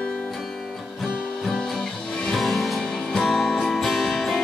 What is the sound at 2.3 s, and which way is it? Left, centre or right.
Music, centre.